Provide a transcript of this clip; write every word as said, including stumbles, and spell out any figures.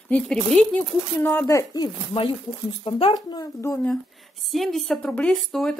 Мне теперь в летнюю кухню надо и в мою кухню стандартную в доме. семьдесят рублей стоит.